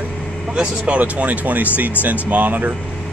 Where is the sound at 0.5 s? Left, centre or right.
Right.